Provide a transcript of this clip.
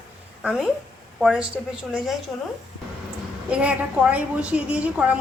আমি পরের স্টেপে চলে যাই, চলুন। এখানে একটা কড়াই বসিয়ে দিয়েছি, কড়ার।